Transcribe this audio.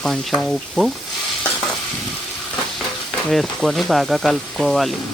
కొంచెం ఉప్పు వేసుకొని బాగా కలుపుకోవాలి.